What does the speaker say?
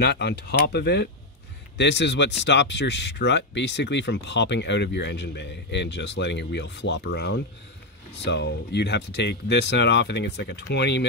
Nut on top of it. This is what stops your strut basically from popping out of your engine bay and just letting your wheel flop around. So you'd have to take this nut off. I think it's like a 20